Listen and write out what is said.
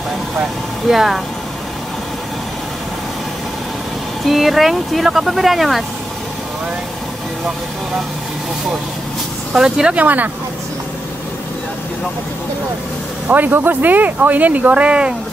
Pempek. Iya. Cireng, cilok apa bedanya, Mas? Cireng, cilok itu kan dikukus. Kalau cilok yang mana? Ya, cilok dikukus. Oh, dikukus di. Oh, ini yang digoreng.